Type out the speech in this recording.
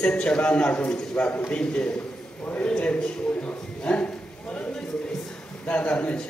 Ceva, n-ajungi câteva cuvinte, treci. Da, da, nu.